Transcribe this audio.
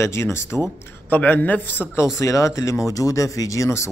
جينوس 2، طبعا نفس التوصيلات اللي موجودة في جينوس.